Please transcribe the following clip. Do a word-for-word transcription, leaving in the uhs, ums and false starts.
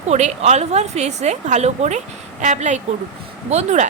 করে all over ফেসে ভালো করে অ্যাপ্লাই করুন। বন্ধুরা।